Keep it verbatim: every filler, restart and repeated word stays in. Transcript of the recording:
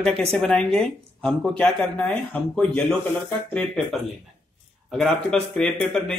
का कैसे बनाएंगे, हमको क्या करना है, हमको येलो कलर का क्रेप पेपर लेना है। अगर आपके पास क्रेप पेपर नहीं।